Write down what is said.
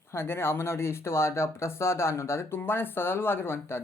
ಹಾಗೆಯೇ ಅಮ್ಮನವರಿಗೆ ಇಷ್ಟವಾದ ಪ್ರಸಾದ ಅನ್ನೋದಾದರೆ ತುಂಬಾ ಸರಳವಾಗಿರುವಂಥದ್ದು.